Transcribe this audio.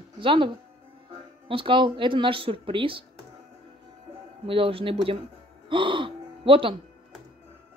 Заново. Он сказал, это наш сюрприз. Мы должны будем... Вот он.